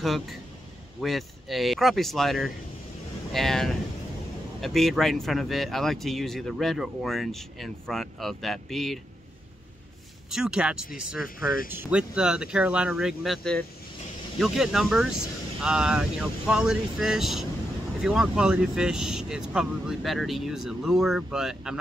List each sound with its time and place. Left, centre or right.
0.0 s speech: centre
10.3 s speech: centre
11.2 s speech: left
11.7 s speech: centre